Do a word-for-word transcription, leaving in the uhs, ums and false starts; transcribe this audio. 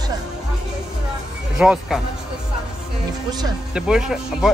Жестко. Не вкусно? Ты будешь...